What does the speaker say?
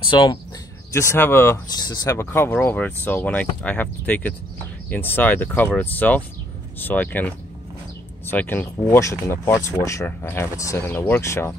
So just have a cover over it, so when I have to take it inside the cover itself, so I can wash it in the parts washer. I have it set in the workshop.